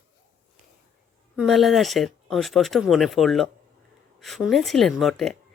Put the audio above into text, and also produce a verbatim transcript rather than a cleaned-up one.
মালা দাসের অস্পষ্ট মনে পড়ল, শুনেছিলেন বটে।